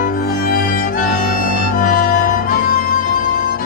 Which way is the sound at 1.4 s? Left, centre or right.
Left.